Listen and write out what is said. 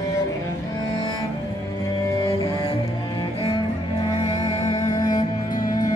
(no speech)